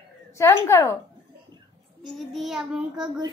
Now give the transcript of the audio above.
शर्म करो। दीदी अब हमको।